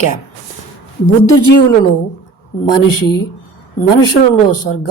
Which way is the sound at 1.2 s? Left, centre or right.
Left.